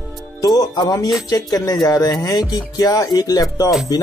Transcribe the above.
तो अब हम ये चेक करने जा रहे हैं कि क्या एक लैपटॉप बिना